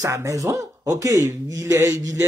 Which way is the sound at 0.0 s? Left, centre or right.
Right.